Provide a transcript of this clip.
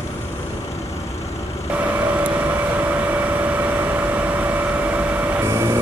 (no speech)